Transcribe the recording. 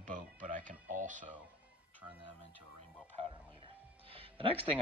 Boat, but I can also turn them into a rainbow pattern later. The next thing